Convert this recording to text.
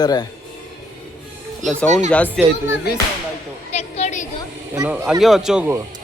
ಅಲ್ಲ, ಸೌಂಡ್ ಜಾಸ್ತಿ ಆಯ್ತು, ಹೆವಿ ಸೌಂಡ್ ಆಯ್ತು. ಏನೋ ಹಂಗೆ ಹಚ್ಚೋಗು.